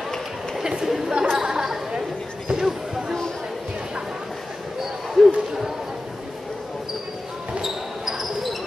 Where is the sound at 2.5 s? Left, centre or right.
Centre.